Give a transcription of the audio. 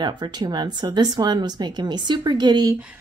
Out for 2 months. So this one was making me super giddy.